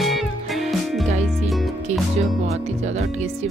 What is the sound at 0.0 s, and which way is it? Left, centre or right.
Music, centre.